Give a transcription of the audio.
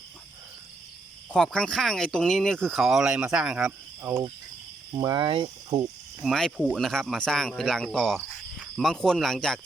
ขอบข้างๆไอ้ตรงนี้เนี่ยคือเขาเอาอะไรมาสร้างครับ เอา ไม้ผุ ไม้ผุนะครับ มาสร้างเป็นรังต่อ บางคนหลังจาก